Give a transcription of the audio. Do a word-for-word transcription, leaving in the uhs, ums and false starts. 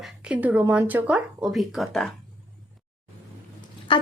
কিন্তু রোমাঞ্চকর অভিজ্ঞতা।